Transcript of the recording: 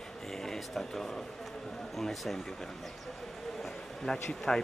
È stato un esempio per me. La città.